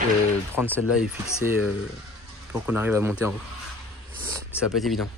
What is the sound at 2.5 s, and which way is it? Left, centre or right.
Speech, centre.